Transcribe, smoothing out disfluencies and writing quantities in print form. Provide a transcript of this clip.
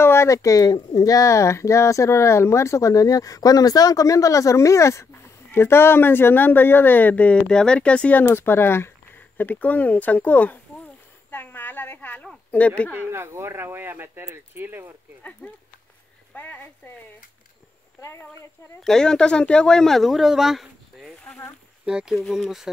Va de que ya va a ser hora de almuerzo. Cuando me estaban comiendo las hormigas, estaba mencionando yo de a ver qué hacíamos para el picón zancudo. Tan mala, déjalo. Yo aquí en la gorra voy a meter el chile porque... Vaya, traiga, voy a echar esto. Ahí donde está Santiago hay maduros, va. Sí. Ajá. Aquí vamos a